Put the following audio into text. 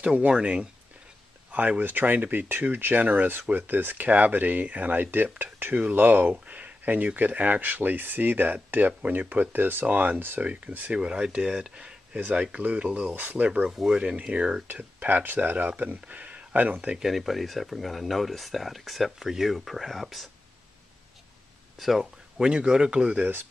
Just a warning, I was trying to be too generous with this cavity and I dipped too low, and you could actually see that dip when you put this on. So you can see what I did is I glued a little sliver of wood in here to patch that up, and I don't think anybody's ever going to notice that except for you perhaps. So when you go to glue this,